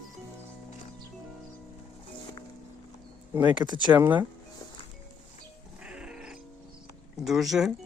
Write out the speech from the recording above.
Никати чемна. Дуже.